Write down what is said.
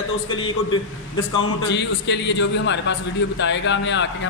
तो उसके लिए कोई डिस्काउंट? जी, उसके लिए जो भी हमारे पास वीडियो बताएगा हमें आके।